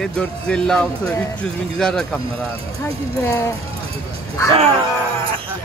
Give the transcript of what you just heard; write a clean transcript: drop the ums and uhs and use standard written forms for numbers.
456, 300 bin güzel rakamlar abi. Hadi be.